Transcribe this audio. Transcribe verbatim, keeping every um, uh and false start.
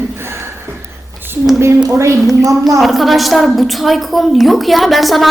Şimdi benim orayı bulmam lazım. Arkadaşlar, bu Tycoon yok ya, ben sana.